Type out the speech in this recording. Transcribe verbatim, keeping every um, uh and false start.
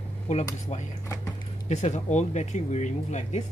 Pull up this wire. This is an old battery, we remove like this.